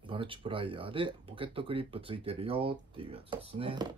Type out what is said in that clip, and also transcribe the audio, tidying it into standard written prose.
マルチプライヤーでポケットクリップついてるよっていうやつですね。